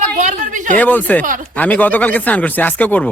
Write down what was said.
কে বলছে? আমি গতকালকে স্নান করছি, আজকে করব।